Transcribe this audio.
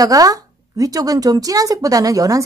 위쪽은 좀 진한 색보다는 연한